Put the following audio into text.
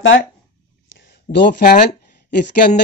है, दो फैन इसके अंदर।